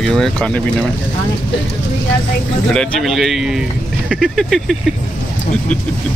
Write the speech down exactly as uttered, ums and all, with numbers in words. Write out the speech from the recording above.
खाने पीने में। जी मिल गई।